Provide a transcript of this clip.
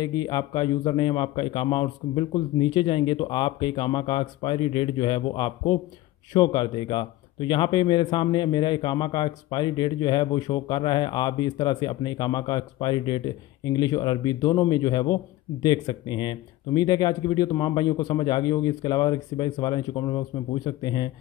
आपका user name, आपका इकामा, और उसको बिल्कुल नीचे जाएंगे तो आपके इकामा का एक्सपायरी डेट जो है वो आपको शो कर देगा। तो यहाँ पे मेरे सामने मेरा इकामा का एक्सपायरी डेट जो है वो शो कर रहा है। आप भी इस तरह से अपने इकामा का expiry date English और अरबी दोनों में जो है वो देख सकते हैं। तो उम्मीद है कि आज की वीडियो तमाम भाइयों को समझ आ गई होगी। इसके अलावा अगर किसी भाई सवाल है कमेंट बॉक्स में पूछ सकते हैं।